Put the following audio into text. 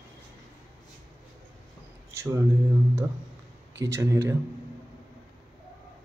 చూడండి, ఇదంతా kitchen area.